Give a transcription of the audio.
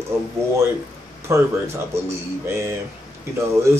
Avoid perverts, I believe. And you know,